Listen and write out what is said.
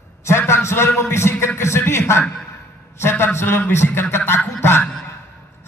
Setan selalu membisikkan kesedihan. Setan selalu membisikkan ketakutan.